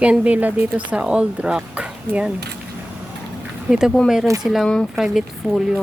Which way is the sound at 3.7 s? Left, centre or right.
Centre.